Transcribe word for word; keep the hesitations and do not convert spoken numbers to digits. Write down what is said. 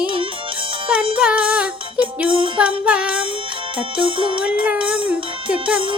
ฝันว่าคิดอยู่ความวามถ้าถูกลวนลามจะทำ